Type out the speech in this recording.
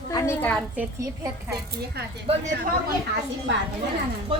อันนี้การเศรษฐีเพชรค่ะ เศรษฐีค่ะ เบิ่งในท้องมี50 บาทนี่นั่นน่ะ